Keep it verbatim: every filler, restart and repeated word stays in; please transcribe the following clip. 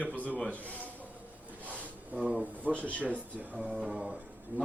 Позивач. Е, Ваша честь, е,